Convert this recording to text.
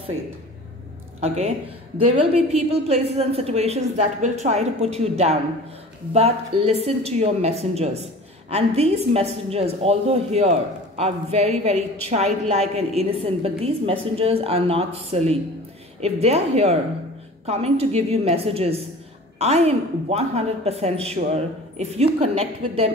Faith. Okay, there will be people, places and situations that will try to put you down, but listen to your messengers. And these messengers, although here, are very, very childlike and innocent, but these messengers are not silly. If they are here coming to give you messages, I am 100% sure if you connect with them.